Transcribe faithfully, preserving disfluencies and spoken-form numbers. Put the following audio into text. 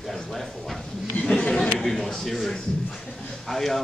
You guys laugh a lot. I thought it would be more serious. I, um,